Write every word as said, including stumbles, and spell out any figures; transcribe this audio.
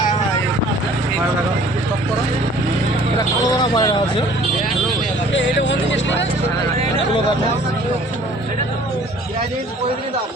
পায়রা দেখো, সব করো। এটা কালো দানা পায়রা আছে। এগুলো দেখো।